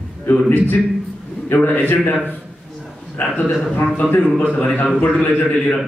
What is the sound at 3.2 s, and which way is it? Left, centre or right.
Speech, left.